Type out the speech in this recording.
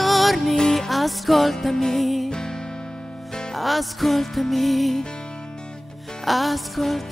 Giorni, ascoltami, ascoltami, ascoltami.